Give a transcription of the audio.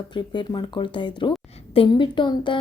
Prepare ಮಾಡ್ಕೊಳ್ತಾಯಿದ್ರು. ತೆಂಬಿಟ್ಟು ಅಂತ.